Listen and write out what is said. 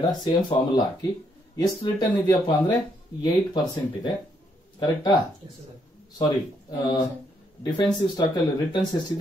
Same formula ಹಾಕಿ. ಎಷ್ಟು return ಇದೆಯಪ್ಪ ಅಂದ್ರೆ 8% ಇದೆ, ಕರೆಕ್ಟಾ? ಸಾರಿ, ಡಿಫೆನ್ಸಿವ್ ಸ್ಟಾಕ್ ಅಲ್ಲಿ ರಿಟರ್ನ್ಸ್ ಎಷ್ಟಿದೆ?